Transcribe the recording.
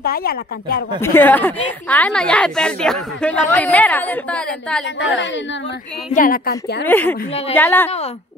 Ya la cantearon. Ay, no, ya se perdió. La primera. Ya la cantearon. Ya la.